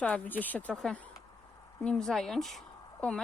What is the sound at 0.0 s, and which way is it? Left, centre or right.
A woman's voice, centre.